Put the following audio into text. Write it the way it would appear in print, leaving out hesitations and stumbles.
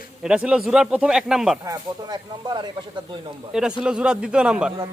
এটা ছিল জোড়ার প্রথম 1 নাম্বার। হ্যাঁ, প্রথম 1 নম্বর, আর এই পাশে তার 2 নম্বর। এটা ছিল জোড়ার দ্বিতীয় নাম্বার।